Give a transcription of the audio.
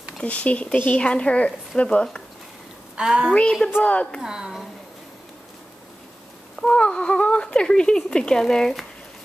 Did he hand her the book? Read the book. No. Oh, they're reading together.